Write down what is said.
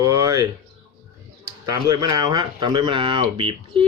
ย ตามด้วยมะนาวฮะ ตามด้วยมะนาว บีบ